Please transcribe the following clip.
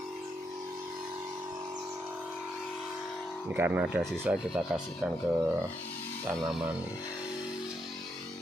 Ini karena ada sisa kita kasihkan ke tanaman.